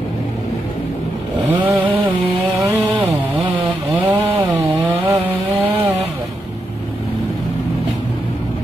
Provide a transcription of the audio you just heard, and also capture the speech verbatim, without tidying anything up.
(no speech)